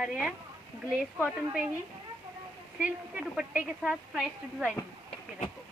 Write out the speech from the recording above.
रहे हैं glace cotton पे ही सिल्क के दुपट्टे के साथ स्ट्राइप्ड डिजाइन। ये देखो।